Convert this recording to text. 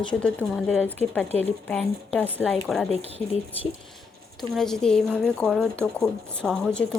তো তোমাদের আজকে পাটিয়ালি প্যান্টটা সেলাই করা দেখিয়ে দিচ্ছি। তোমরা যদি এইভাবে করো তো খুব সহজে।